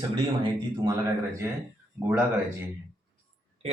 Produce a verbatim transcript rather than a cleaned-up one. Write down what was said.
सगळी माहिती तुम्हाला काय करायची आहे? गोळा करायची आहे. ठीक.